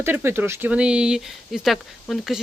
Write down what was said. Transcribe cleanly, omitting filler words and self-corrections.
Потерпи трошки, вони її і так, вони каже,